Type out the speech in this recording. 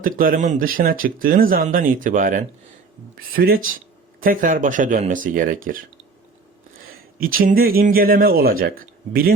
Anlattıklarımın dışına çıktığınız andan itibaren süreç tekrar başa dönmesi gerekir. İçinde imgeleme olacak. Bilinç.